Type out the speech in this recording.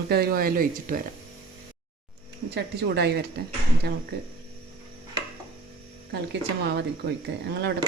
നമുക്കതിൽ ഓയിൽ ഒഴിച്ചിട്ട് വരാം. ചട്ടി ചൂടായി വരട്ടെ. എന്നിട്ട് നമുക്ക് കലക്കിച്ച മാവ് അതിലേക്ക് ഒഴിക്കുക. ഞങ്ങളവിടെ.